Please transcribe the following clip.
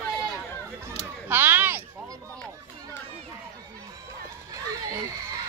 Hi.